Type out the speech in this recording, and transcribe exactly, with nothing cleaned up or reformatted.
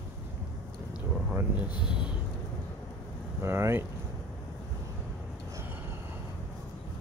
Door hardness. All right.